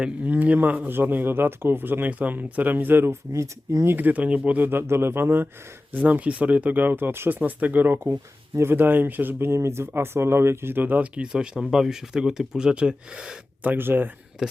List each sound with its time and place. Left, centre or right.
0.3 s speech: right
3.3 s speech: right
3.8 s speech: right
4.8 s speech: right
9.4 s speech: right; by 13.4 s centre
13.6 s speech: right